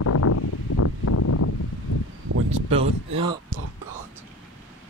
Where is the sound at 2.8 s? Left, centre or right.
Right.